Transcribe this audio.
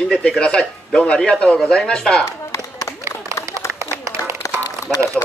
んでってください。どうもありがとうございました。まだそば。